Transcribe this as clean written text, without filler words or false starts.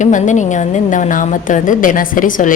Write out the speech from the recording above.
வந்து நீங்கள் வந்து இந்த நாமத்தை வந்து தினசரி சொல்லி.